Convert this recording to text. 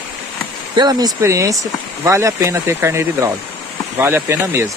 Pela minha experiência, vale a pena ter carneiro hidráulico. Vale a pena mesmo.